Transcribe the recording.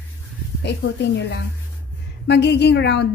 Paikutin nyo lang. Magiging round.